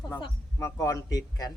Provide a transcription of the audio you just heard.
มังกรติดแขน